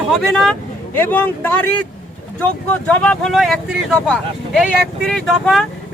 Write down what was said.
হবে না এবং তারই যোগ্য জবাব হলো 31 দফা। এই 31 দফা।